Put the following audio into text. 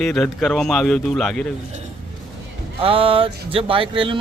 રદ કરવામાં આવ્યું હતું લાગી રહ્યું છે? આ જે બાઇક રેલીનું.